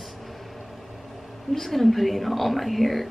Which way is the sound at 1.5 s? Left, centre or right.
Centre.